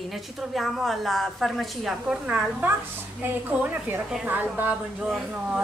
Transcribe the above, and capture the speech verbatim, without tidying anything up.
Ci troviamo alla farmacia Cornalba eh, con Piera Cornalba. Buongiorno.